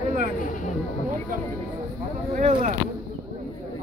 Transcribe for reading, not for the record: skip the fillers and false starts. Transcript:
ყველა.